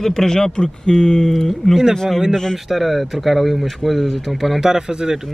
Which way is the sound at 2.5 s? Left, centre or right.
Centre.